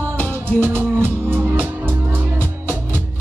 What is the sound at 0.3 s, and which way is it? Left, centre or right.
Music, right.